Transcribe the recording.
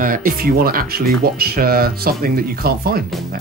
If you want to actually watch something that you can't find on